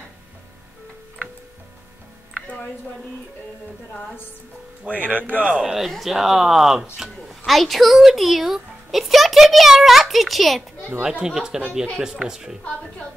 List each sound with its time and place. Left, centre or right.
4.8 s speech: right
5.9 s speech: centre
11.0 s speech: centre